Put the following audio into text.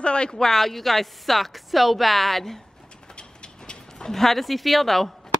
They're like, wow, you guys suck so bad. How does he feel though?